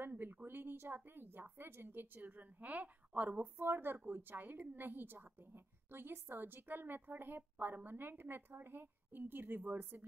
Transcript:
बिल्कुल ही नहीं चाहते, या फिर जिनके चिल्ड्रन हैं और वो फर्दर कोई चाइल्ड नहीं चाहते हैं। तो ये सर्जिकल मेथड है, परमानेंट मेथड है, इनकी रिवर्सिबिलिटी।